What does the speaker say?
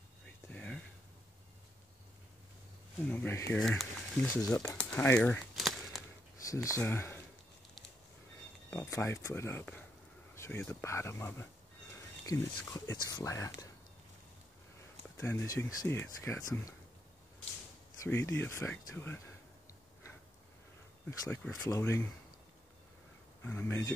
Right there. And over here, this is up higher. This is about 5 foot up. I'll show you the bottom of it. Again, it's flat. But then, as you can see, it's got some 3D effect to it. Looks like we're floating on a magic.